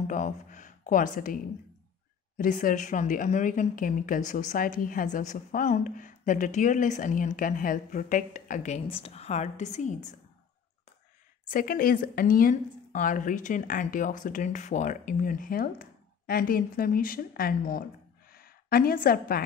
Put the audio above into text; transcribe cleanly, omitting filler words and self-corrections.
Of quercetin. Research from the American Chemical Society has also found that the tearless onion can help protect against heart disease. Second is onions are rich in antioxidant for immune health, anti-inflammation and more. Onions are packed